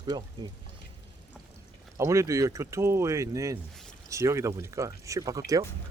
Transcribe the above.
고요. 아무래도 이 교토에 있는 지역이다 보니까 휙 바꿀게요.